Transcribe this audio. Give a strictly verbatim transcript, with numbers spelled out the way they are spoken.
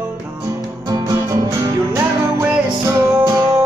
long. You'll never wait so.